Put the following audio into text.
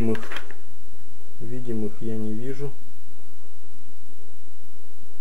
Видимых я не вижу.